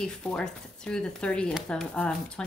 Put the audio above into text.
24th through the 30th of